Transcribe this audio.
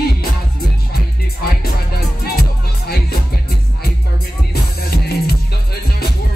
As will try defy brothers. So my eyes open, deciphering these others. And nothing not sure.